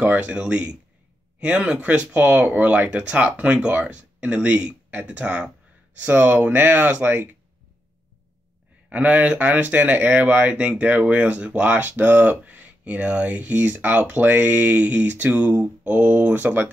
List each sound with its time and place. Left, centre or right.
0.0 s speech: right
8.9 s speech: right